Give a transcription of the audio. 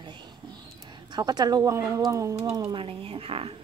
เลย เขาก็จะร่วงลงร่วงลงร่วงลงมาเลยนะคะ